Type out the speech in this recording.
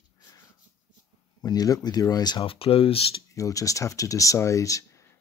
When you look with your eyes half closed, you'll just have to decide.